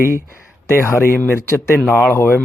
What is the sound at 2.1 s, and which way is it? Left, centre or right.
Speech, left.